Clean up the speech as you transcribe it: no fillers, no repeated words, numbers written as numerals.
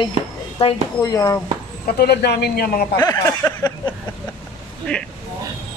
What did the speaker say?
Thank you, Kuya. Katulad namin niya, mga papa.